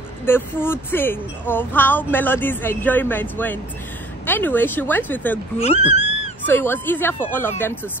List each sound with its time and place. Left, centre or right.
0.2 s speech: centre
5.6 s a sound: left
6.4 s speech: centre